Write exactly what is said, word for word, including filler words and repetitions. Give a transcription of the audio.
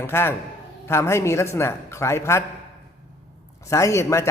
ข้างทำให้มีลักษณะคล้ายพัด สาเหตุมา